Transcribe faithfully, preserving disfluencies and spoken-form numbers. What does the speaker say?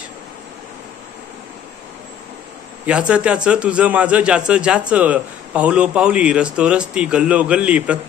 याचं त्याचं, तुझं माझं, ज्याचं ज्याचं, पावलो पावली, रस्तो रस्ती, गल्लो गल्ली. प्रत्येक.